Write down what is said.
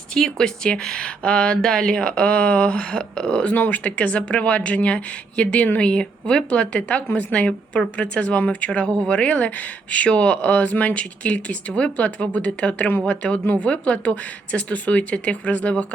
Стійкості. Далі, знову ж таки, запровадження єдиної виплати. Так, ми з нею про це з вами вчора говорили, що зменшить кількість виплат, ви будете отримувати одну виплату. Це стосується тих вразливих.